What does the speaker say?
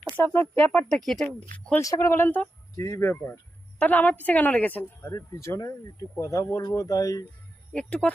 আচ্ছা, আপনার ব্যাপারটা কি, এটা খোলসা করে বলেন তো। কি ব্যাপার? তাহলে আমার পিছে কেন লেগেছেন? আরে পিছনে একটু কথা বলবো তাই। একটু কথা।